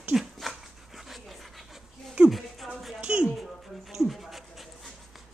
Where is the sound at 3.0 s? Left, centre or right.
Right.